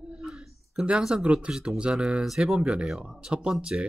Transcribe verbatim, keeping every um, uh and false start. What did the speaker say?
근데 항상 그렇듯이 동사는 세 번 변해요. 첫 번째.